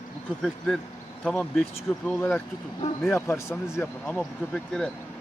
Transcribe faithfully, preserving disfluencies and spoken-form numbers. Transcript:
Bu köpekler tamam bekçi köpeği olarak tutun. Ne yaparsanız yapın ama bu köpeklere